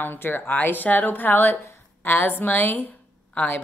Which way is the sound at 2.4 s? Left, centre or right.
Left.